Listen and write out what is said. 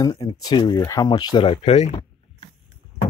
Interior. How much did I pay?